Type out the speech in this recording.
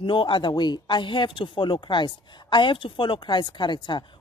No other way. I have to follow Christ. I have to follow Christ's character.